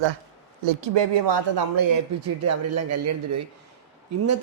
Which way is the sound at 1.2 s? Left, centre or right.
Right.